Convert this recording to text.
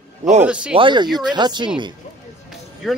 Whoa, why are you touching me? You're